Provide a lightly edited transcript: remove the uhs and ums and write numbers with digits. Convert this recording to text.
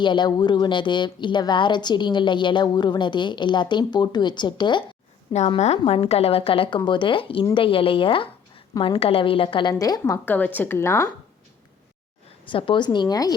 இலை உருவுனது இல்லை வேறு செடிங்களில் இலை உருவுனது எல்லாத்தையும் போட்டு வச்சுட்டு நாம் மண் கலவை கலக்கும்போது இந்த இலையை மண் கலவையில் கலந்து மக்க வச்சுக்கலாம். சப்போஸ் நீங்கள்